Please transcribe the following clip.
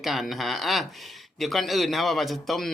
กันนะฮะอ่ะเดี๋ยวก่อนอื่นนะว่าจะต้ม